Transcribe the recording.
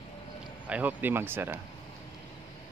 I hope di' magsara.